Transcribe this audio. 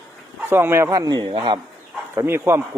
ซองแม่พันธุ์นี่นะครับ ก็มีความ